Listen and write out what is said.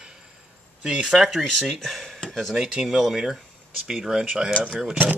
The factory seat has an 18 millimeter speed wrench I have here, which I